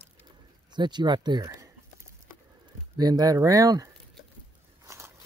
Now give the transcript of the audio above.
Set you right there. Bend that around.